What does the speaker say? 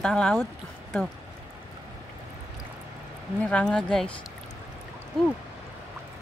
Laut tuh. Ini rangga guys.